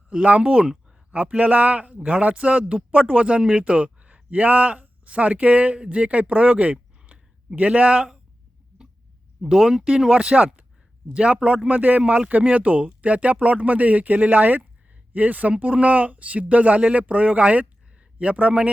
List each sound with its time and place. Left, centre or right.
0.1 s speech: right
1.1 s speech: right
9.4 s speech: centre; by 18.7 s right